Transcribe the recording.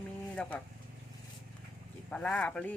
มีแล้วก็ ปลาร้าปลาลี่